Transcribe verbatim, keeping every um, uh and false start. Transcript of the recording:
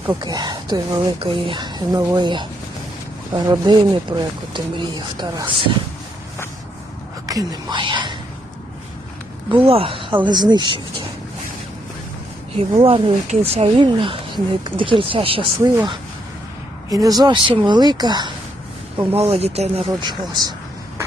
Поки той великої нової родини, про яку ти мріяв, Тарас, поки немає. Була, але знищують. І була не до кінця вільна, не до кінця щаслива і не зовсім велика, бо мало дітей народжувалося.